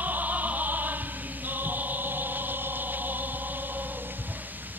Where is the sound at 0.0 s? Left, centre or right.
Right.